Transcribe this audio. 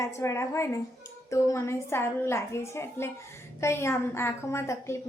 કાચવાળા હોય ને તો મને સારું લાગે છે, એટલે કંઈ આમ આંખોમાં તકલીફ.